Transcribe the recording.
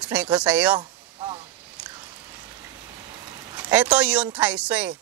Explain ko sa iyo. Ito yun Tai Sui.